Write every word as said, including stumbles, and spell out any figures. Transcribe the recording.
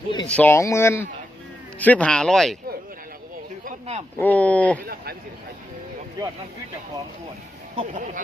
สองหมื่น สิบห้าร้อย โอ้ ยอดนั่นคือเจ้าของพวด